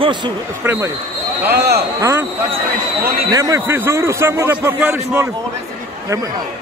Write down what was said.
Kosu spremaju. Da. A? Nemoj frizuru samo da pokvariš, molim. Nemoj.